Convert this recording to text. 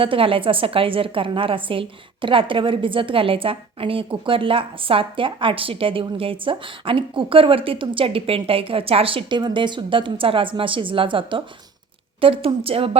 घालायचा. सकाळी जर करणार असेल तर रात्रभर भिजत घालायचा आणि कुकरला 7 ते 8 शिट्ट्या देऊन घ्यायचं. आणि कुकरवरती तुमच्या डिपेंड आहे, 4 शिट्टीमध्ये सुद्धा तुमचा राजमा शिजला जातो. तर तुमच्या.